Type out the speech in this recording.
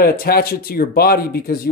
Attach it to your body because you